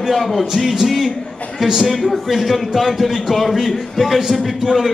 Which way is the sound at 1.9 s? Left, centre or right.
Centre.